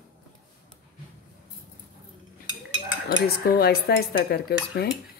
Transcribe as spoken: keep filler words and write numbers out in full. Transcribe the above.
और इसको आहिस्ता आहिस्ता करके उसमें।